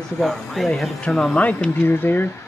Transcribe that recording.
Forgot I had to turn on my computer there.